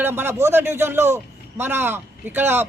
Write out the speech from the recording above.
మన బోధన్ డివిజన్లో మన ఇక్కడ.